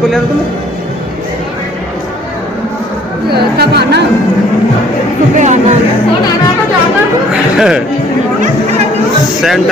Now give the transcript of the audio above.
कब आना? सुबह आना। सेंटा।